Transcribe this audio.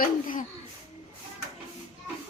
બંધા.